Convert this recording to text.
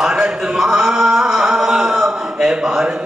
भारत माँ, ऐ भारत।